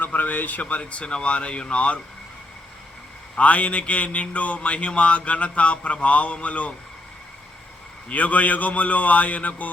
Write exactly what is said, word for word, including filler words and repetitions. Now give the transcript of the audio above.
ప్రవేశపరిచిన వారై ఉన్నారు. ఆయనకే నిండు మహిమ, ఘనత, ప్రభావములు యుగ యుగములు ఆయనకు.